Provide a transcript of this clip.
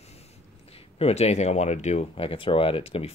Pretty much anything I want to do, I can throw at it. It's going to be